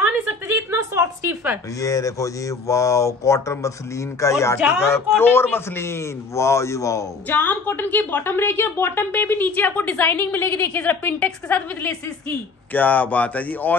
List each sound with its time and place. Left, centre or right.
0.7 s a sound: right
1.8 s speech: left
4.6 s speech: centre
4.8 s speech: left
7.2 s a woman's voice: left